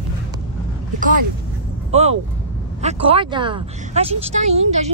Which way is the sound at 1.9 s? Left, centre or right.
Centre.